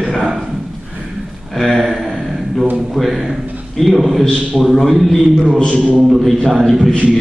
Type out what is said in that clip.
Dunque, io esporrò il libro secondo dei tagli precisi.